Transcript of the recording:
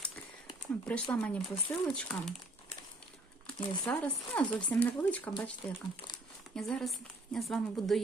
Прийшла мені посилочка. І зараз, вона зовсім невеличка, бачите, яка. І зараз я з вами буду.